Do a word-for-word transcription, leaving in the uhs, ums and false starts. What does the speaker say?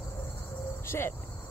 Shit.